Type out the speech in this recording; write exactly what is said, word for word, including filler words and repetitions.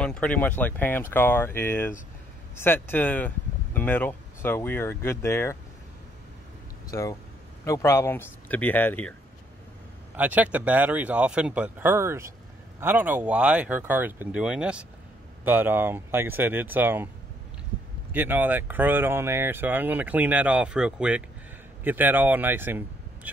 Pretty much like Pam's car is set to the middle, so we are good there. So no problems to be had here. I check the batteries often, but hers, I don't know why her car has been doing this, but um, like I said, it's um getting all that crud on there, so I'm gonna clean that off real quick, get that all nice and